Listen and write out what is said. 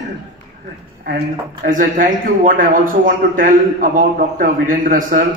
And as I thank you, what I also want to tell about Dr. Virendra sir.